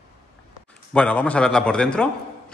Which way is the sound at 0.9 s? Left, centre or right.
Centre.